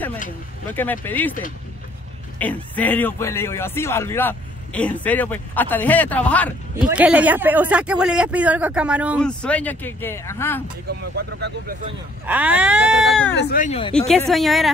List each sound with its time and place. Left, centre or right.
0.7 s speech: centre
2.4 s speech: centre
10.9 s speech: right
12.3 s speech: centre
13.4 s speech: left
13.9 s speech: centre